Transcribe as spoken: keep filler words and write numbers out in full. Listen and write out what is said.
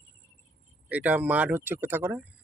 এটা মাঠ হচ্ছে কোথা করে?